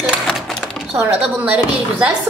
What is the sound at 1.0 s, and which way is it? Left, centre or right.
A woman's voice, centre.